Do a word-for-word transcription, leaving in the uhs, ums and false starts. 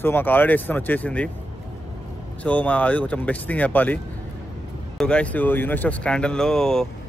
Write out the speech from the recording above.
So మాకు already SSN వచ్చేసింది. So మా అది కొంచెం బెస్ట్ థింగ్ చెప్పాలి. So guys, university of స్క్రాంటన్లో.